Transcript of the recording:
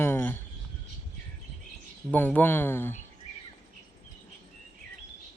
Bung bung.